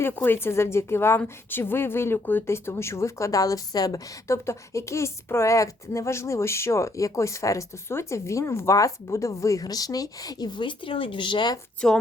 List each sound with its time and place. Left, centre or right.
0.0 s speech: left
4.3 s speech: left
11.8 s speech: centre